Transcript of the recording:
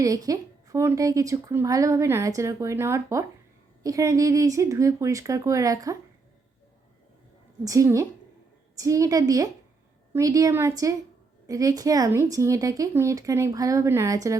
রেখে ফোড়নটাকে কিছুক্ষণ ভালোভাবে নাড়াচাড়া করে নেওয়ার পর এখানে দিয়ে দিয়েছি ধুয়ে পরিষ্কার করে রাখা ঝিঙে। ঝিঙেটা দিয়ে মিডিয়াম আঁচে রেখে আমি ঝিঙেটাকে মিনিটখানেক ভালোভাবে নাড়াচাড়া।